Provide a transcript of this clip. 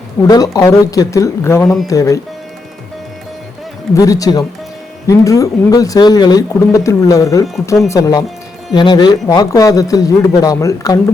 உடல் ஆரோக்கியத்தில் கவனம் தேவை. விருச்சிகம். இன்று உங்கள் செயல்களை குடும்பத்தில் உள்ளவர்கள் குற்றம் சொல்லலாம். எனவே வாக்குவாதத்தில் ஈடுபடாமல் கண்டு.